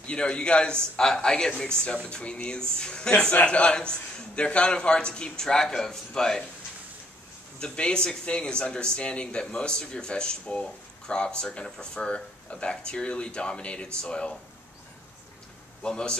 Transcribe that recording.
You know, you guys, I get mixed up between these sometimes. They're kind of hard to keep track of, but the basic thing is understanding that most of your vegetable crops are going to prefer a bacterially dominated soil, while most